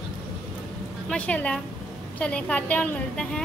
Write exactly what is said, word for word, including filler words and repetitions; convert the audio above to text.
माशाल्लाह। चलें खाते हैं और मिलते हैं।